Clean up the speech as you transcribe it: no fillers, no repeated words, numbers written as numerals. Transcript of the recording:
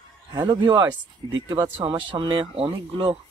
hello viewers, দেখতে পাচ্ছ আমার সামনে অনেকগুলো